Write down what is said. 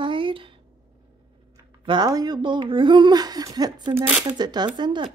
Valuable room that's in there because it does end up